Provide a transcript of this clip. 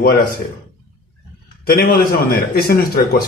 Igual a 0. Tenemos de esa manera, esa es nuestra ecuación.